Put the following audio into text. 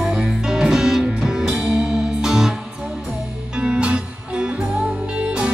For me, dear Santa baby, and hurry.